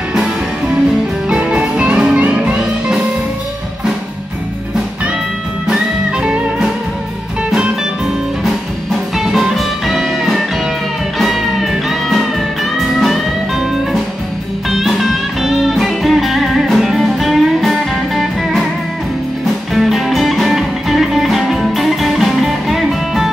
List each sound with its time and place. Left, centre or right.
1.3 s music: centre
5.7 s music: centre
8.5 s music: centre